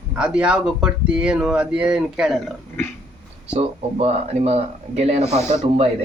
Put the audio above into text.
ಅದು ಯಾವಾಗ ಕೊಡ್ತಿ ಏನು ಅದು ಏನು ಕೇಳಲ್ಲ ಅವನು. ಸೊ ಒಬ್ಬ ನಿಮ್ಮ ಗೆಳೆಯನ ಪಾತ್ರ ತುಂಬ ಇದೆ.